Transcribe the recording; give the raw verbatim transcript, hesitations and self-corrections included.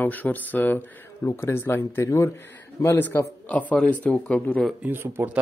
Ușor să lucrez la interior, mai ales că afară este o căldură insuportabilă.